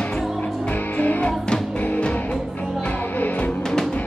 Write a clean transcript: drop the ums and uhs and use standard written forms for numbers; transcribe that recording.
Don't you ask me things that I will do.